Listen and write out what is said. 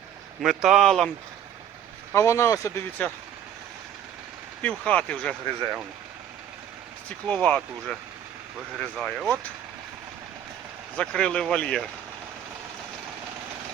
Металам. А вона ось, дивіться, півхати вже гризе. Вон. Стекловату вже вигризає. От закрили вольєр.